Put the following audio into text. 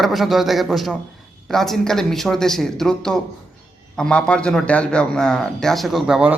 প্রশ্ন 10 দাগের প্রশ্ন, প্রাচীনকালে মিশর দেশে দূরত্ব মাপার জন্য ড্যাশ ড্যাশ একক ব্যবহার।